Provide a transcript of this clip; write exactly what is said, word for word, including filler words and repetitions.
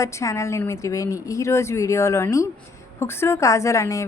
Channel. నేను మీ త్రివేణి. ఈరోజు వీడియోలోని హుక్స్లో కాజాలు అనేవి.